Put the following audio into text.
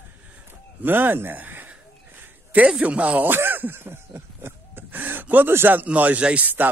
Mana, teve uma hora, quando nós já estávamos.